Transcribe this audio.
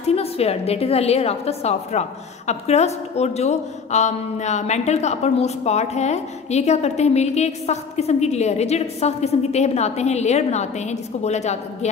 Asthenosphere that is a layer of the soft rock. अब crust और जो mental का upper most part है ये क्या करते हैं, मिलके एक सख्त किस्म की लेयर, रिजिड सख्त किस्म की तह बनाते हैं, लेयर बनाते हैं, जिसको बोला गया।